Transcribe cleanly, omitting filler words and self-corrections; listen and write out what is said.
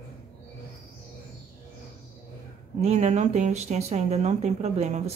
Nina, eu não tenho stencil ainda, não tem problema. Você